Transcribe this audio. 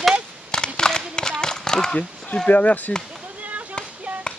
Veste et tu laves les bacs. Ok, super, merci. Et donner l'argent au chien.